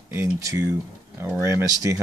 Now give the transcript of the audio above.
into our MST.